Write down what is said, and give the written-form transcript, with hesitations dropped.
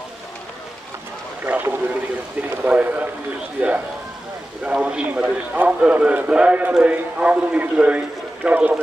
Cas komt weer dichter bij het, dus ja. We gaan het zien, maar het is Brian op 1, Anthony op 2, Cas op